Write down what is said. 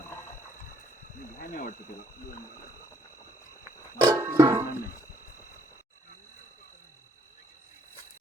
घ्याय नाही वाटतं त्याला. नाही.